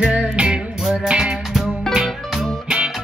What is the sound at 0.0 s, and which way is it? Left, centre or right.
Music, right.